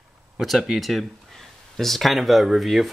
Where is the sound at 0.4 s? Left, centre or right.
Centre.